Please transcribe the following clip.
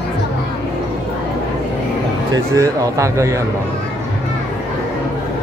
这只老大哥也很忙。